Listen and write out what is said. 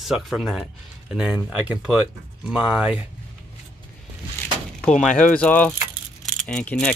Suck from that. And then I can pull my hose off and connect.